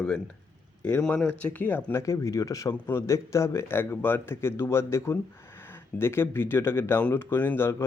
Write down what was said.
এর মানে হচ্ছে কি, আপনাকে ভিডিওটা সম্পূর্ণ দেখতে হবে, একবার থেকে দুবার দেখুন, দেখে ভিডিওটাকে ডাউনলোড করে নিন দরকার।